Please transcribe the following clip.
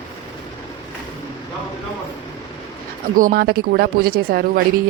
గోమాతకి కూడా పూజ చేశారు. వడిబియ్యం.